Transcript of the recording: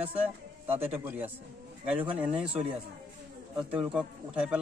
আছে, তাতে পৰি আছে, গাড়ীখন এনেই চলি আছে। তেওঁলোকক উঠাই পেলাই।